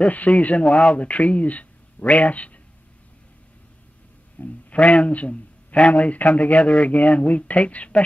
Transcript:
This season, while the trees rest and friends and families come together again, we take special